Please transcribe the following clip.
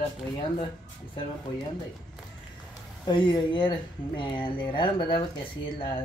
Apoyando, estarme apoyando. Oye, ayer me alegraron, ¿verdad? Porque sí, la